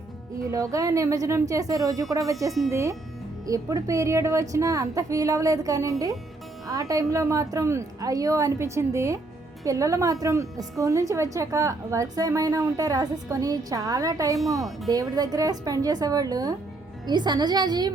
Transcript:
ఈలోగా నిమజ్జనం చేసే రోజు కూడా వచ్చేసింది. ఎప్పుడు పీరియడ్ వచ్చినా అంత ఫీల్ అవ్వలేదు కానివ్వండి, ఆ టైంలో మాత్రం అయ్యో అనిపించింది. పిల్లలు మాత్రం స్కూల్ నుంచి వచ్చాక వర్క్స్ ఏమైనా ఉంటే రాసేసుకొని చాలా టైము దేవుడి దగ్గరే స్పెండ్ చేసేవాళ్ళు. ఈ సన్నజాజి.